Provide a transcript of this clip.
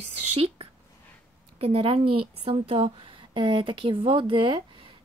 Chic. Generalnie są to takie wody.